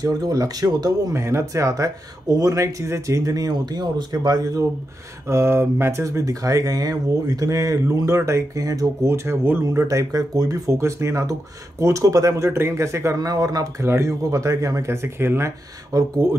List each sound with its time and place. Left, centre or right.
0.0 s speech: right
1.1 s speech: right
5.3 s speech: right
13.2 s speech: right
13.8 s speech: right